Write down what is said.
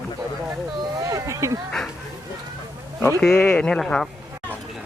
โอเค นี่แหละครับ